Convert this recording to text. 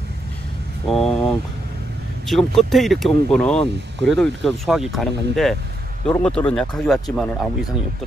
지금 끝에 이렇게 온 거는 그래도 이렇게 수확이 가능한데, 이런 것들은 약하게 왔지만은 아무 이상이 없거든요.